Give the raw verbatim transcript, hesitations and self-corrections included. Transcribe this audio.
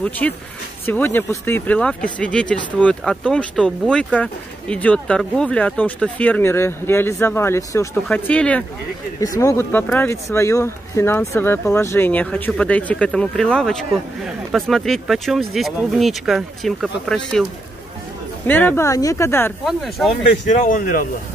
Звучит. Сегодня пустые прилавки свидетельствуют о том, что бойко идет торговля, о том, что фермеры реализовали все, что хотели, и смогут поправить свое финансовое положение. Хочу подойти к этому прилавочку, посмотреть, почем здесь клубничка. Тимка попросил. Merhaba, ne kadar? on beş lira, on lira abla.